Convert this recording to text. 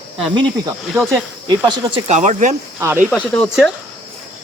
Mini pick up. এটা হচ্ছে এই পাশেটা হচ্ছে কাভার্ড ভ্যান, আর এই পাশেটা হচ্ছে